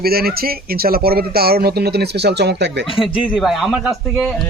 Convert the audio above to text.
বিদায় নিচ্ছি, ইনশাআল্লাহ পরবর্তীতে আরো নতুন নতুন স্পেশাল চমক থাকবে। জি জি ভাই, আমার কাছ থেকে।